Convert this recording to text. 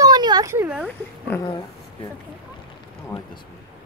The one you actually wrote? Uh-huh. Here. I don't like this one.